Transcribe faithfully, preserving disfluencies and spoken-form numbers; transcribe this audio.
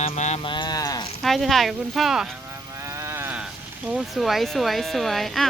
มามา ใครจะถ่ายกับคุณพ่อ มามา โอ้สวยสวยสวยอ้าว.